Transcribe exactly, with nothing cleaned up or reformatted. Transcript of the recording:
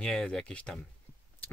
Nie jest jakieś tam.